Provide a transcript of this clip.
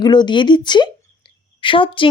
দিয়ে দিচ্ছি। সব।